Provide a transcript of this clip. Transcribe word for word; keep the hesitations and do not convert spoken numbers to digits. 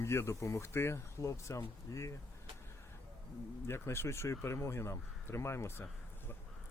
Є допомогти хлопцям і якнайшвидшої перемоги нам. Тримаємося.